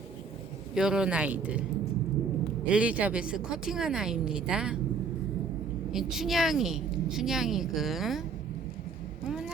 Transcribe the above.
요런 아이들. 엘리자베스 커팅한 아이입니다. 춘향이 그 어머나.